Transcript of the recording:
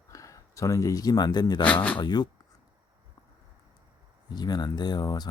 저는 이제 이기면 안 됩니다. 6 이기면 안 돼요.